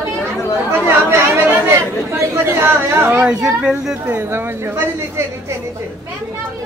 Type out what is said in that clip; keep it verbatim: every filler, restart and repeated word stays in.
ऐसे पेल देते हैं, समझ लो। नीचे नीचे नीचे।